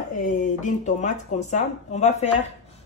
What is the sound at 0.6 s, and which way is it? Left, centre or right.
Speech, left.